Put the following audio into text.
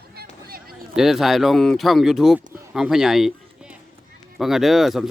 เดี๋ยวจะถ่ายลงช่อง YouTube ของพ่อใหญ่ บังเด้อสม